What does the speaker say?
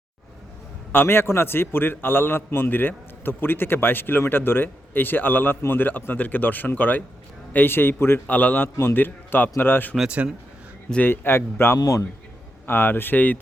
আমি এখন আছি পুরীর আলালনাথ মন্দিরে। তো পুরী থেকে 22 কিলোমিটার দূরে এই সেই আলালনাথ মন্দির আপনাদেরকে দর্শন করাই। এই সেই পুরীর আলালনাথ মন্দির। তো আপনারা শুনেছেন যে এক ব্রাহ্মণ আর সেই